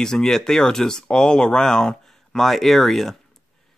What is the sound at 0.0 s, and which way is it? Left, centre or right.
Speech, centre.